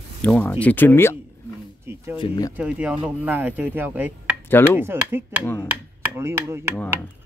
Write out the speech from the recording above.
Đúng rồi, chỉ truyền miệng. Chỉ chơi theo nôm na, chơi theo cái trào lưu, cái sở thích thôi, trào lưu thôi chứ. Đúng rồi.